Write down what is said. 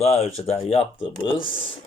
Daha önceden yaptığımız.